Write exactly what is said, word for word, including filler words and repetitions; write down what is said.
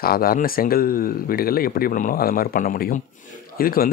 சாதாரண செங்கல் வீடுகளில் எப்படி பண்ண முடியும் அதை மாதிரி பண்ண முடியும். இதுக்கு வந்து.